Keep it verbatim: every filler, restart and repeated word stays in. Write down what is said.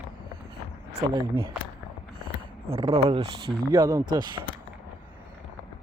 Kolejni rowerzyści jadą też.